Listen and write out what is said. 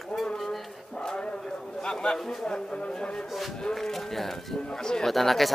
Ya, buat anaknya.